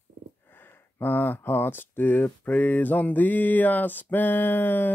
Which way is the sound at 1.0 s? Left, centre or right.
Left.